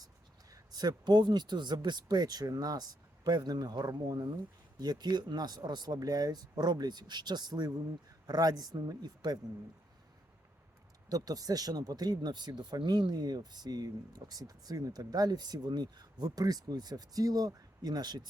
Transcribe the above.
Це повністю забезпечує нас певними гормонами, які нас розслабляють, роблять щасливими, радісними і впевненими. Тобто все, що нам потрібно, всі дофаміни, всі окситоцини і так далі, всі вони виприскуються в тіло, і наше